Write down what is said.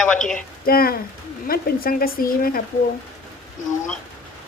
ว่าติ จ้า มันเป็นสังกะสีไหมคะปู่ อ๋อ